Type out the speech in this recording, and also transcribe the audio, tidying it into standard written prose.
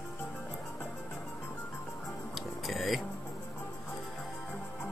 Okay.